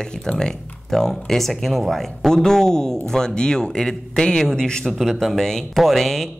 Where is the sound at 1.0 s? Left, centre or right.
Centre.